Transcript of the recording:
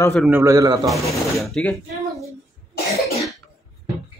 फिर नेबुलाइजर लगाता हूँ आप लोगों को, ठीक है।